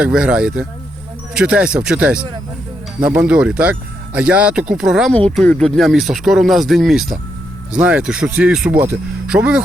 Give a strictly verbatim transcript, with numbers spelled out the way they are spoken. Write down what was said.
Як ви граєте? Вчитеся, вчитеся. На бандурі, так? А я таку програму готую до Дня міста. Скоро у нас День міста. Знаєте, що цієї суботи. Що би ви